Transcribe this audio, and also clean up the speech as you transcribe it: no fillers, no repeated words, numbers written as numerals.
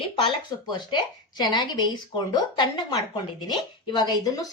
ಪಾಲಕ್ ಸೊಪ್ಪು ಅಷ್ಟೇ ಚೆನ್ನಾಗಿ ಬೇಯಿಸ್ಕೊಂಡು ತಣ್ಣಗ್ ಮಾಡ್ಕೊಂಡಿದ್ದೀನಿ. ಇವಾಗ ಇದನ್ನು.